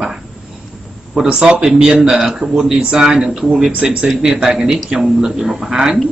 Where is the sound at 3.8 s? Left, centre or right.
Right.